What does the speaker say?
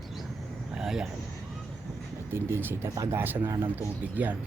Kaya yan, may tendency tatagasan na ng tubig yan.